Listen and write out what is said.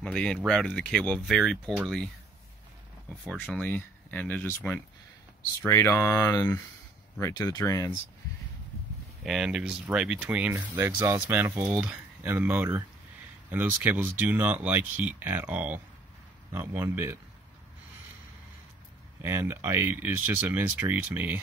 They had routed the cable very poorly, unfortunately, and it just went straight on and right to the trans. And it was right between the exhaust manifold and the motor. And those cables do not like heat at all. Not one bit. And it's just a mystery to me.